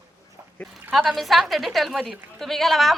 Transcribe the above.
हा का, मी सांगते डिटेल मध्ये. तुम्ही गेला.